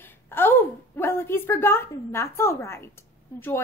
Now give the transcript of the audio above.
Oh, well, if he's forgotten, that's all right. Joy.